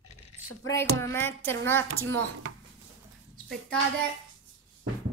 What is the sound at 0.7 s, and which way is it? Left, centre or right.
A woman's voice, centre.